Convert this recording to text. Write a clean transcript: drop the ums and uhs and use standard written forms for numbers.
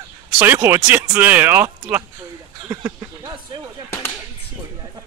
水火箭之类的，然后那水火箭喷出来是气体还是？